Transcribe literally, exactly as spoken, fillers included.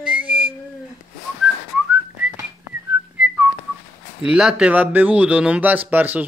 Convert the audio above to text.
Il latte va bevuto, non va sparso.